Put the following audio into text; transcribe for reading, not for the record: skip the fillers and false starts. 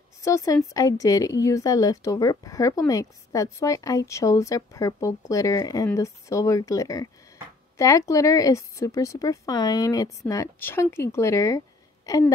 So since I did use that leftover purple mix, that's why I chose the purple glitter and the silver glitter. That glitter is super, super fine. It's not chunky glitter. And